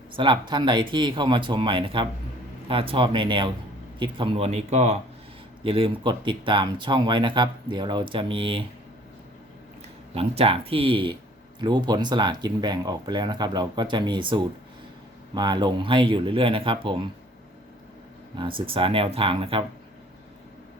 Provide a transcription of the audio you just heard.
สำหรับท่านใดที่เข้ามาชมใหม่นะครับ ถ้าชอบในแนวคิดคำนวณนี้ก็ อย่าลืมกดติดตามช่องไว้นะครับ เดี๋ยวเราจะมี หลังจากที่รู้ผลสลากกินแบ่งออกไปแล้วนะครับ เราก็จะมีสูตร มาลงให้อยู่เรื่อยๆนะครับ ผม ศึกษาแนวทางนะครับ